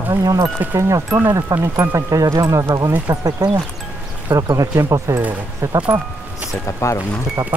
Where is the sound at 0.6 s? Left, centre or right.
Right.